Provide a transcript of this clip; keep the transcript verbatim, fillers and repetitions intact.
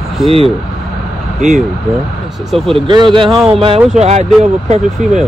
Kill. Kill, bro. So for the girls at home, man, what's your idea of a perfect female?